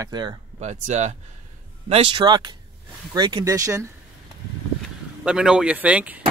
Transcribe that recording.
Back there, but nice truck, great condition. Let me know what you think.